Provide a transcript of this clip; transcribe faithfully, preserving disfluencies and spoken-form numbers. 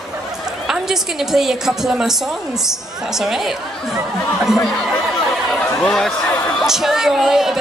I'm just going to play you a couple of my songs, if that's alright. Chill you all out a bit.